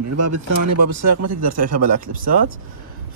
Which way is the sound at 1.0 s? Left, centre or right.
Right.